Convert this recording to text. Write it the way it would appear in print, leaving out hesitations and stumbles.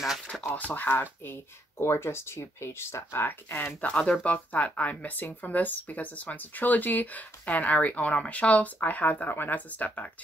Enough to also have a gorgeous 2-page step back. And the other book that I'm missing from this, because this one's a trilogy and I already own on my shelves, I have that one as a step back.